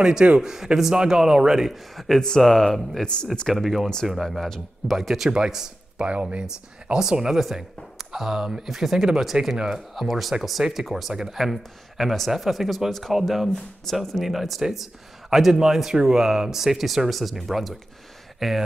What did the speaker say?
If it's not gone already, it's going to be going soon, I imagine. But get your bikes by all means. Also, another thing, if you're thinking about taking a motorcycle safety course, like an MSF, I think is what it's called down south in the United States. I did mine through Safety Services New Brunswick. And